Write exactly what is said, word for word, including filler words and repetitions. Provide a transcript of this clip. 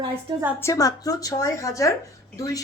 প্রাইসটা যাচ্ছে মাত্র ছয় হাজার দুইশো।